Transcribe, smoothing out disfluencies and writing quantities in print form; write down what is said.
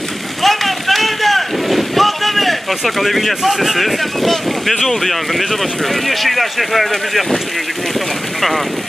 Ağsaqqal, evin yiyəsisiz siz. Necə oldu yanğın? Necə baş verdi? Yeşiklər, şeylərdə biz yapmışdıq öncə günorta vaxtı. Aha.